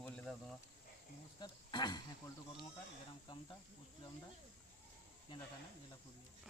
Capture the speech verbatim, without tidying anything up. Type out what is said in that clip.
বলে দাও তোমার। নমস্কার, হ্যাঁ, পল্টু কর্মকার, গ্রাম কামতা, পোস্ট জামদা, কেন্দা থানা, জেলা পুরুলিয়া।